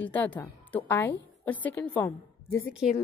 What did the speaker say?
था, तो आई और सेकंड फॉर्म, जैसे